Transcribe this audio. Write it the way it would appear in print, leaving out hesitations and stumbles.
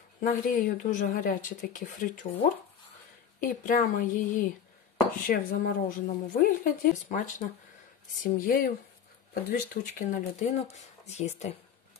Нагрію дуже гарячий такий фритюр і прямо її ще в замороженому вигляді смачно з сім'єю по дві штучки на людину з'їсти.